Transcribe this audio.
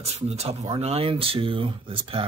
That's from the top of R9 to this pack.